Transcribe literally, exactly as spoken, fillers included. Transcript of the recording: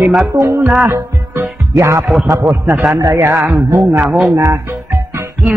Dimatung na, yahapos-hapos na sandayang hunga-hunga.